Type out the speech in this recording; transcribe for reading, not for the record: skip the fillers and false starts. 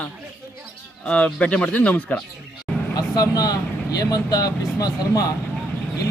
ಭೇಟಿ ಮಾಡ್ತೀನಿ. ನಮಸ್ಕಾರ. ಅಸ್ಸಾಂನ ಹೇಮಂತ ಬಿಸ್ವಾ ಶರ್ಮಾ.